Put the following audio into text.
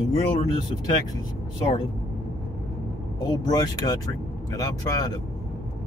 The wilderness of Texas, sort of, old brush country, and I'm trying to